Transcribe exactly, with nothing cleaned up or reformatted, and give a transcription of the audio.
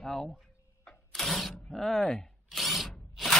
Ow. Hey.